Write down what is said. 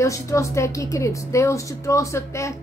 Deus te trouxe até aqui, queridos. Deus te trouxe até